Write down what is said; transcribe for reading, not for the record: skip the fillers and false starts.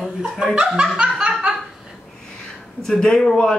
Today we're watching.